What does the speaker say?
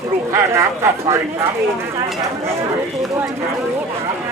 ลูกค่าน้ำค่าไฟครับ